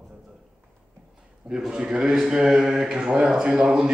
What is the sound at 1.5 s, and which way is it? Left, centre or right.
A man's voice, centre.